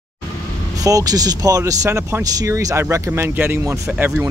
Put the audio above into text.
Folks, this is part of the Center Punch series. I recommend getting one for everyone.